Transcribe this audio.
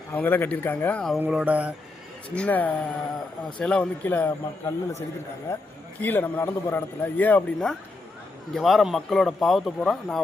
அவங்க தான் கட்டியிருக்காங்க. அவங்களோட சின்ன சிலை வந்து கீழே கல்லில் செதுக்கியிருக்காங்க. கீழே நம்ம நடந்து போகிற இடத்துல. ஏன் அப்படின்னா இங்கே வர மக்களோட பாவத்தை பூரா நான்.